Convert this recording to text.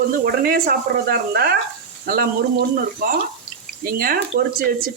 வந்து உடனே சாப்பிட்றதா இருந்தால் நல்லா மொறுமொறுன்னு இருக்கும். நீங்கள் பொரித்து வச்சுட்டு.